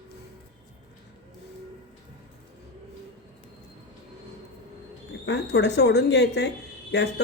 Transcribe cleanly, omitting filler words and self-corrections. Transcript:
पहा, थोडंसं ओढून घ्यायचं आहे, जास्त.